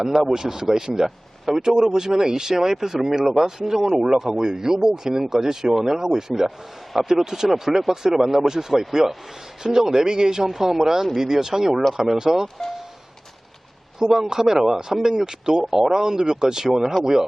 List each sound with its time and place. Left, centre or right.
0.0 s speech: centre
14.0 s speech: centre